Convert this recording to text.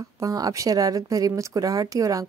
वहाँ अब शरारत भरी मुस्कुराहट थी और।